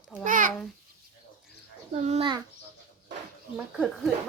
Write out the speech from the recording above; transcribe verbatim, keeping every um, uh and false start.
เพราะว่าเรา มาม่า มาคือคือ